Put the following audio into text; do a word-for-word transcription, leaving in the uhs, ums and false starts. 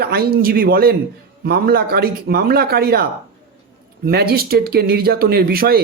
আইনজীবী বলেন, মামলাকারী মামলাকারীরা ম্যাজিস্ট্রেটকে নির্যাতনের বিষয়ে।